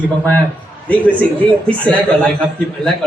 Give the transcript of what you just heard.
มาก นี่คือสิ่งที่พิเศษ ๆอันแรกก่อนเลยครับทีมอันแรกก่อน